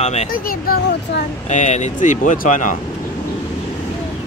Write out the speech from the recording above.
阿妹，自己帮我穿。哎，你自己不会穿哦。